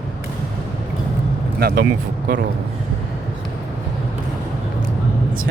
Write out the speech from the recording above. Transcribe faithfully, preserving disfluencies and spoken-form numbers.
나 너무 부끄러워.